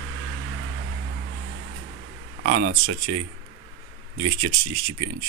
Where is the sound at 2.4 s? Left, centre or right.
Right.